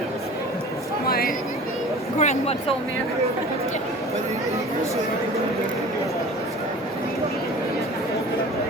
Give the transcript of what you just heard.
My grandma told me. But it also.